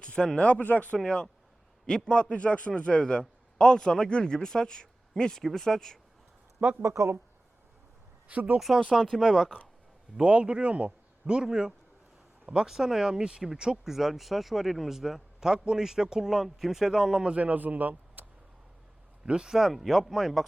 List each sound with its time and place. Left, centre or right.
0.0 s a man's voice: centre
0.4 s speech: left
0.9 s a man's voice: centre
5.4 s a man's voice: centre
6.6 s speech: right
6.8 s speech: right
8.3 s speech: right
8.5 s a man's voice: centre
10.2 s speech: right; by 17.2 s centre
17.2 s speech: right
19.2 s a man's voice: centre